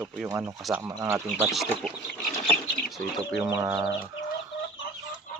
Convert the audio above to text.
Ito po yung ano kasama ng ating batch 2 po. So ito po yung mga.